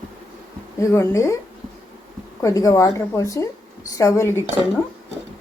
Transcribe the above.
ఇదిగోండి, కొద్దిగా వాటర్ పోసి స్టవ్ వెలిగించాను.